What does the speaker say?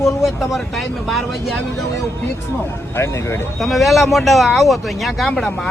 ઓલું હોય, તમારે ટાઈમે 12 વાગે આવી જાવ એવું ફિક્સ ન હોય. તમે વહેલા મોડા આવો તો અહીંયા ગામડામાં.